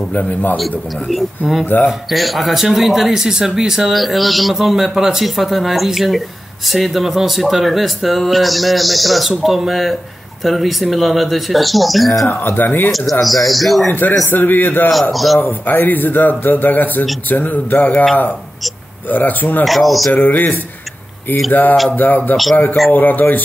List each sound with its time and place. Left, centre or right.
0.6 s speech: centre
12.4 s speech: left
13.2 s speech: centre
14.3 s speech: left
14.9 s speech: centre
15.6 s speech: left
19.0 s speech: left
19.6 s speech: centre
20.1 s speech: left